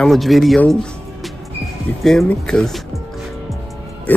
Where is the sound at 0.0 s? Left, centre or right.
Centre.